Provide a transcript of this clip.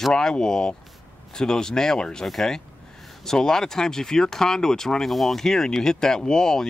Drywall to those nailers, okay? So a lot of times if your conduit's running along here and you hit that wall and